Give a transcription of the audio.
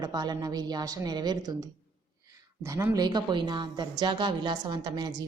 గడపాలన్న వీరి ఆశ నెరవేరుతుంది. ధనం లేకపోయినా దర్జాగా విలాసవంతమైన.